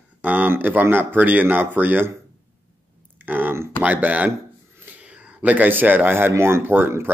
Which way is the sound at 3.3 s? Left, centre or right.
Right.